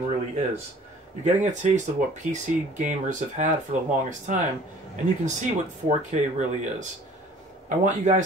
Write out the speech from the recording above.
Really is. You're getting a taste of what PC gamers have had for the longest time, and you can see what 4K really is. I want you guys